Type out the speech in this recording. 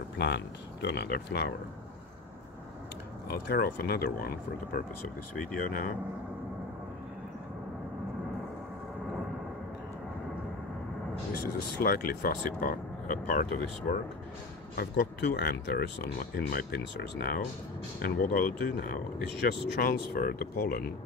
Plant to another flower. I'll tear off another one for the purpose of this video now. This is a slightly fussy part of this work. I've got two anthers in my pincers now, and what I'll do now is just transfer the pollen.